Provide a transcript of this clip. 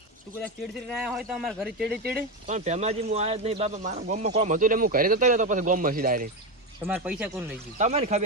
તું કદાચ ચીડચીડ ના હોય તો અમારા ઘરે ચીડે ચીડે. પણ ભેમાજી, હું આવ્યો જ નહીં બાપા, મારા ગોમમાં કોમ હતું એટલે હું ઘરે જતો રહ્યો તો પછી ગોમમાં ડાયરેક્ટ. તમારા પૈસા કોણ લઈ ગયું? તમને ખબર.